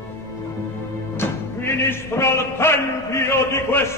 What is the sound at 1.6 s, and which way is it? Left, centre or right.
A man's voice, left.